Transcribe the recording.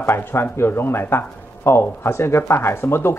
百川，有容乃大哦，好像一个大海，什么都。